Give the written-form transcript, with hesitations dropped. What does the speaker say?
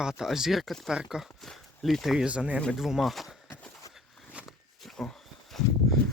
А зірка теперка літає за ними двома. О.